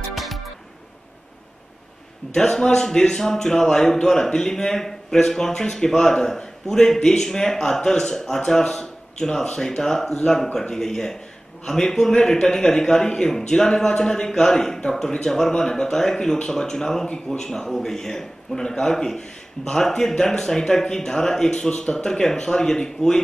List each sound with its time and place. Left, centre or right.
0.1 s music: centre
2.3 s a man's voice: centre
17.5 s a man's voice: centre